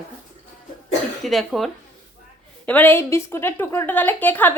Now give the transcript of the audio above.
কীর্তি দেখো ওর। এবার এই বিস্কুটের টুকরোটা তাহলে কে খাবে?